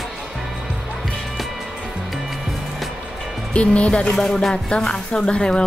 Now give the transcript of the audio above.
Ini dari baru datang Asa udah rewel.